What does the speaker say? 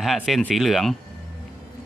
ฮะเส้นสีเหลือง